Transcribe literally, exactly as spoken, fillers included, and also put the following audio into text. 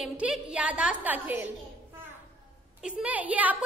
ठीक, याददाश्त का खेल। इसमें ये आपको।